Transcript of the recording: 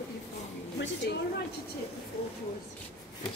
Was it all right to take the photos?